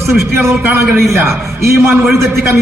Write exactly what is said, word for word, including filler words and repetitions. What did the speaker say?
സൃഷ്ടിയാണ് നമുക്ക് കാണാൻ കഴിയില്ല. ഈമാൻ വഴിതെറ്റിക്കാൻ.